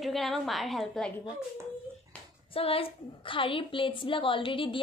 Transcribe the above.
সেইটো কাৰণে আমাক মাৰ হেল্প লাগিব। চ' গাইজ, শাৰীৰ প্লেটছবিলাক অলৰেডি দিয়া।